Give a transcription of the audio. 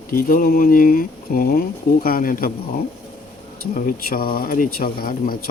ဒီသုံးလုံးပေါင်းချင်းခွန်9ခါနဲ့ထပ်ပေါင်းကျွန်တော်တို့6အဲ့ဒီ6ကဒီမှာ